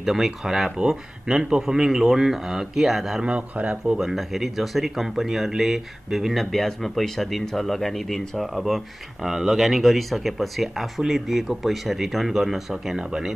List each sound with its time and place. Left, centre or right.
0.0 s speech: centre
3.3 s speech: right
3.8 s speech: centre